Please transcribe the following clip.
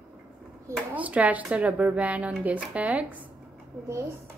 Here. Stretch the rubber band on these bags. This.